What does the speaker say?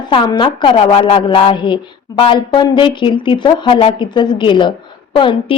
सामना करावा लागला आहे. बालपण देखील तिचं हलाखीचंच गेलं, पण ती.